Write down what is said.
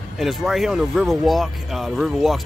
And it's right here on the Riverwalk. The Riverwalk's